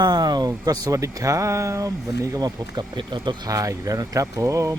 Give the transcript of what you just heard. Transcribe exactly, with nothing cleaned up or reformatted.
าวก็สวัสดีครับ วันนี้ก็มาพบกับเพชรออโต้คาร์อีกแล้วนะครับผม